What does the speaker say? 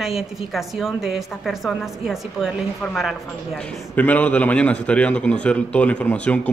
La identificación de estas personas y así poderles informar a los familiares. Primera hora de la mañana se estaría dando a conocer toda la información.